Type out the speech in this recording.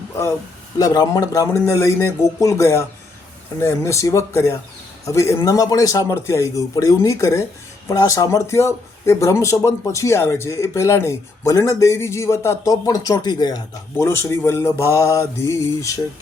પેલા બ્રાહ્મણ બ્રાહ્મણીને લઈને ગોકુલ ગયા અને એમને સેવક કર્યા. હવે એમનામાં પણ એ સામર્થ્ય આવી ગયું, પણ એવું નહીં કરે. પણ આ સામર્થ્ય એ બ્રહ્મ સંબંધ પછી આવે છે, એ પહેલાં નહીં. ભલે ને દૈવી જીવ હતા તો પણ ચોંટી ગયા હતા. બોલો શ્રી વલ્લભાધીશ.